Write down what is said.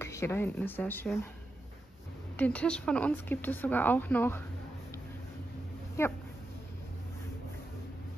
Küche da hinten ist sehr schön. Den Tisch von uns gibt es sogar auch noch. Ja.